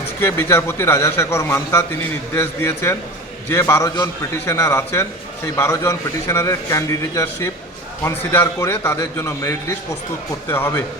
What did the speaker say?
আজকে বিচারপতি রাজাশেখর মান্থা তিনি নির্দেশ দিয়েছেন যে 12 জন পিটিশনার আছেন সেই 12 জন পিটিশনারের ক্যান্ডিডেচারশিপ কনসিডার করে তাদের জন্য মেরিট লিস্ট প্রস্তুত করতে হবে।